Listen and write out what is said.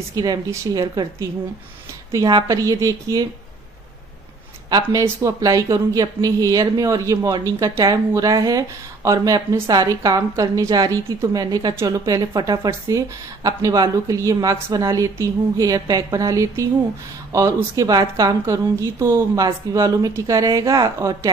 की remedy share करती हूँ। तो यहाँ पर ये देखिए, अब मैं इसको अप्लाई करूंगी अपने हेयर में और ये मॉर्निंग का टाइम हो रहा है और मैं अपने सारे काम करने जा रही थी, तो मैंने कहा चलो पहले फटाफट से अपने बालों के लिए मास्क बना लेती हूँ, हेयर पैक बना लेती हूँ और उसके बाद काम करूंगी, तो मास्क भी बालों में टिका रहेगा और।